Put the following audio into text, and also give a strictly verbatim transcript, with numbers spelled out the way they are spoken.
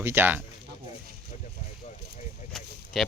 พี่จ่า แก